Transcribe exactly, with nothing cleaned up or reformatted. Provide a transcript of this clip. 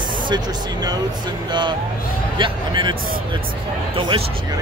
Citrusy notes, and uh, yeah, I mean, it's it's delicious. You gotta